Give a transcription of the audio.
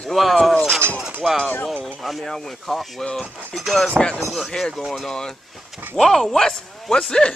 Wow, wow, whoa. I mean, I wouldn't call, well, he does got the little hair going on. Whoa, what's this?